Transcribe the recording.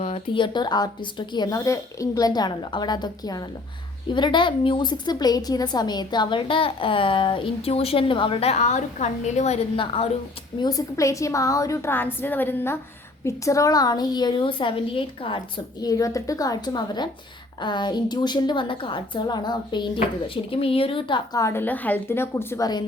Theatre ആർട്ടിസ്റ്റൊക്കെയായിരുന്നു അവർ. ഇംഗ്ലണ്ടാണല്ലോ, അവിടെ അതൊക്കെയാണല്ലോ. ഇവരുടെ musics play ചെയ്യുന്ന സമയത്ത് അവരുടെ ഇൻറ്റ്യൂഷനിലും അവരുടെ ആ ഒരു കണ്ണിൽ വരുന്ന ആ ഒരു മ്യൂസിക് പ്ലേ ചെയ്യുമ്പോൾ ആ ഒരു ട്രാൻസിൽ വരുന്ന പിക്ചറുകളാണ് ഈ ഒരു 78 കാർഡ്സും, ഈ 78 കാർഡ്സും അവരുടെ ഇൻറ്റ്യൂഷനിൽ വന്ന കാർഡ്സുകളാണ് പെയിൻറ്റ് ചെയ്തത്. ശരിക്കും ഈ ഒരു കാർഡിൽ ഹെൽത്തിനെ കുറിച്ച് പറയുന്നു.